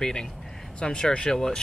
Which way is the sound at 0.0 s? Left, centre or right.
Centre.